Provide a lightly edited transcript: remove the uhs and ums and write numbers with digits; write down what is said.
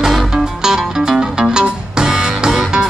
(no speech)